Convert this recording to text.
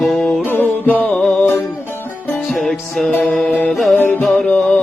Doğrudan çekseler dara.